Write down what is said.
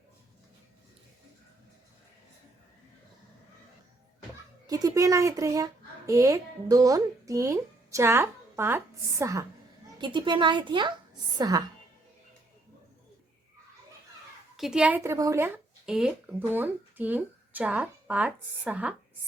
किती पेन आहेत रे ह्या? 1, 2, 3, 4, 5, 6. किती पेन आहेत ह्या? 6. किती आहेत रे बाहुल्या? 1, 2, 3, 4, 5, 6.